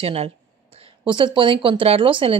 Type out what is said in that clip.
Usted puede encontrarlos en la